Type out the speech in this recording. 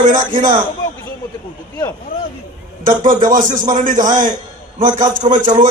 ᱢᱮᱱᱟᱜ ᱠᱤᱱᱟ ᱰᱚᱠᱴᱚᱨ ᱫᱮᱵᱟᱥᱤᱥ ᱢᱟᱨᱟᱱᱰᱤ, ᱡᱟᱦᱟᱸᱭ ᱱᱚᱣᱟ ᱠᱟᱨᱡᱚᱠᱨᱚᱢᱮ ᱪᱟᱹᱞᱩ।